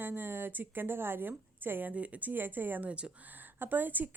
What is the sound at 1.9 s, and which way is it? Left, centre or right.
Speech, right.